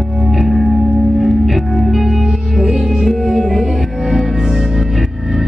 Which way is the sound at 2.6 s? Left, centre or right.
Centre.